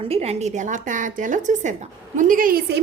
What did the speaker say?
రండి, ఇది ఎలా తయారు చేయాలో చూసేద్దాం. ముందుగా ఈ